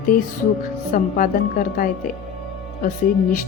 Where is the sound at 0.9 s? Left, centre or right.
Left.